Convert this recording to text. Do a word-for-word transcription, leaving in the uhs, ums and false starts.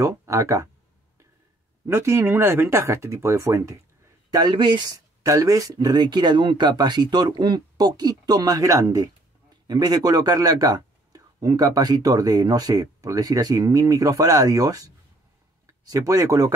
Acá. No tiene ninguna desventaja este tipo de fuente. Tal vez, tal vez requiera de un capacitor un poquito más grande. En vez de colocarle acá un capacitor de, no sé, por decir así, mil microfaradios, se puede colocar